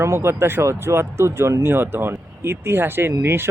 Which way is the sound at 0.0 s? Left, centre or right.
Right.